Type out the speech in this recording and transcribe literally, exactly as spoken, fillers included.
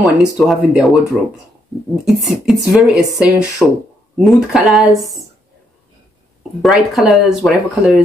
Needs to have in their wardrobe. It's it's very essential. Nude colors, bright colors, whatever colors.